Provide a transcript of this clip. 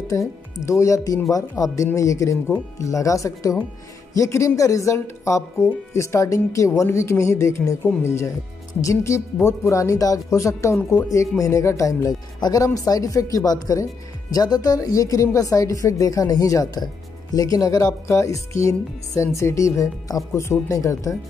हैं। 2 या 3 बार आप दिन में ये क्रीम को लगा सकते हो। ये क्रीम का रिजल्ट आपको स्टार्टिंग के 1 वीक में ही देखने को मिल जाएगा। जिनकी बहुत पुरानी दाग हो सकता है उनको 1 महीने का टाइम लगे। अगर हम साइड इफ़ेक्ट की बात करें, ज़्यादातर ये क्रीम का साइड इफ़ेक्ट देखा नहीं जाता है, लेकिन अगर आपका स्किन सेंसिटिव है, आपको सूट नहीं करता है।